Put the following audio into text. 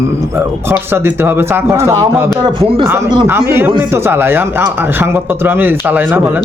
খরচা দিতে হবে, চা খরচা দিতে হবে। আমার দ্বারা ফোন দিয়েছে, আমি বললাম, কি হইছে? আমি এমনি তো চালাই, আমি সংবাদপত্র আমি চালাই না বলেন।